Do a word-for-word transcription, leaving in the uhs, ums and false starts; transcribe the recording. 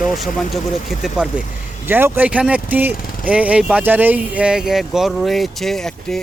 ব্যবসা বাণিজ্য করে খেতে পারবে। যাই হোক, এইখানে একটি এই বাজারেই ঘর রয়েছে একটি।